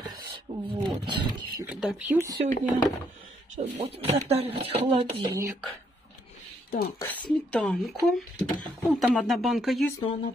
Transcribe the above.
Вот, кефир допью сегодня. Сейчас будем затаривать холодильник. Так, сметанку. Ну, там одна банка есть, но она